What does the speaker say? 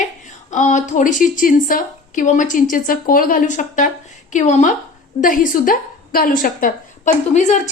थोडीशी चिंच किंवा मग चिंचेचं कोळ घालू शकतात किंवा मग दही सुद्धा घालू शकतात. पण तुम्ही जर